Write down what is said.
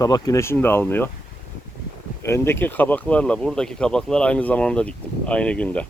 Kabak güneşini de almıyor. Öndeki kabaklarla buradaki kabaklar aynı zamanda diktim. Aynı günde.